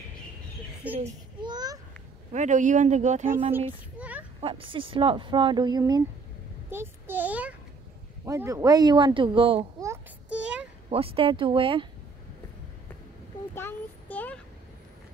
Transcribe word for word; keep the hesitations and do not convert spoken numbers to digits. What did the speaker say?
Six floor. Where do you want to go? Tell mommy. Six floor. What sixth floor do you mean? This stair. Where do, where you want to go? Walk stair. What stair to where? Go down the stair.